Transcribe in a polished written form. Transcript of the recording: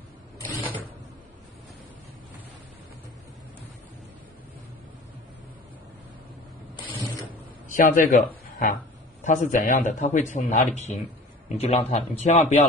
像这个啊，它是怎样的？它会从哪里平？你就让它，你千万不要。